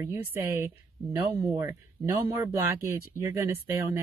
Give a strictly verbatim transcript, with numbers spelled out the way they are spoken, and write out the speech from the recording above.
You say no more, no more blockage. You're gonna stay on that.